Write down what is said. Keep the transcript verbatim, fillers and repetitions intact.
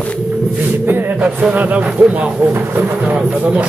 И теперь это все надо в бумагу запаковать, потому